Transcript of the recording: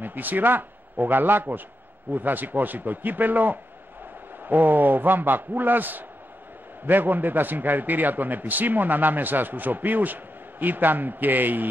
Με τη σειρά, ο Γαλάκος που θα σηκώσει το κύπελο, ο Βαμβακούλας, δέχονται τα συγχαρητήρια των επισήμων, ανάμεσα στους οποίους ήταν και η